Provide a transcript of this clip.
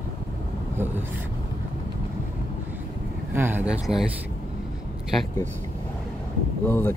Ah, that's nice. Cactus. I love the